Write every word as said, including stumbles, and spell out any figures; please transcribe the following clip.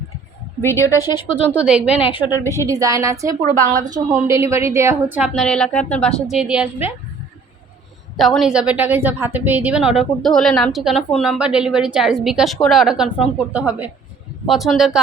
ভিডিওটা শেষ পর্যন্ত দেখবেন। একশোটার বেশি ডিজাইন আছে। পুরো বাংলাদেশে হোম ডেলিভারি দেওয়া হচ্ছে। আপনার এলাকায় আপনার বাসায় যেয়ে দিয়ে আসবে। তখন হিজাবের টাকা হিজাব হাতে পেয়ে দিবেন। অর্ডার করতে হলে নাম, ঠিকানা, phone number, delivery charge বিকাশ করে অর্ডার কনফার্ম করতে হবে। পছন্দের।